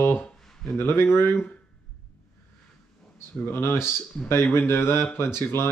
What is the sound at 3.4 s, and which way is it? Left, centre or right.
Speech, left.